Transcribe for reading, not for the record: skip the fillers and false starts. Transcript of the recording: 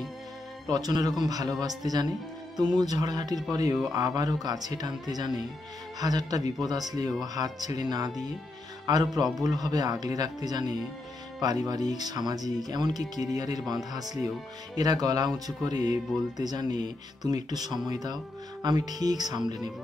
প্রচণ্ড রকম ভালোবাসতে জানে, তুমুল ঝড়ঝাটির পরেও আবারও কাছে টানতে জানে, হাজারটা বিপদ আসলেও হাত ছেড়ে না দিয়ে আরও প্রবলভাবে আগলে রাখতে জানে। পারিবারিক, সামাজিক, এমনকি কেরিয়ারের বাধা আসলেও এরা গলা উঁচু করে বলতে জানে, তুমি একটু সময় দাও, আমি ঠিক সামলে নেব।